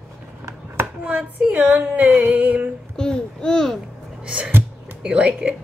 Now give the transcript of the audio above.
What's your name? You like it?